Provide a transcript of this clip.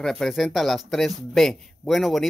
Representa las 3B, bueno, bonito.